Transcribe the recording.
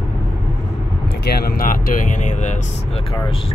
Again, I'm not doing any of this. The car is just